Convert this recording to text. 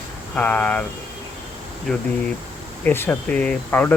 আর যদি এর সাথে পাউডার।